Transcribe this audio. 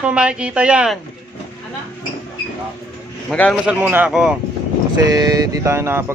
Mo makikita yan. Mag-almusal muna ako. Kasi di tayo nakapag